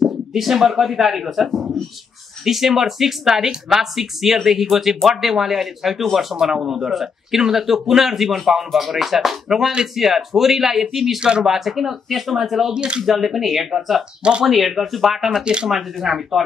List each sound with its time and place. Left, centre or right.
0.3 s speech: centre
1.5 s speech: centre
2.4 s speech: centre
11.1 s speech: right
11.4 s speech: centre
12.7 s speech: right
13.0 s speech: centre
15.1 s speech: centre
15.4 s speech: right
15.7 s speech: centre